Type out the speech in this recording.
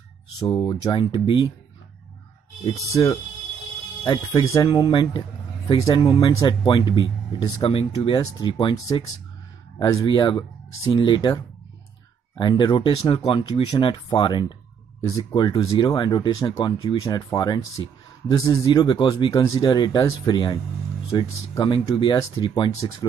So joint B, it's at fixed end moment, fixed end moments at point B, it is coming to be as 3.6 as we have seen later, and the rotational contribution at far end is equal to 0 and rotational contribution at far end C. This is 0 because we consider it as free end, so it's coming to be as 3.6